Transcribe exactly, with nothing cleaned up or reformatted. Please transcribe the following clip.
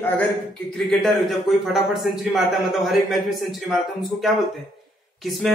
अगर क्रिकेटर जब कोई फटाफट सेंचुरी मारता है, मतलब हर एक मैच में सेंचुरी मारता है, हम उसको क्या बोलते हैं, किसमें?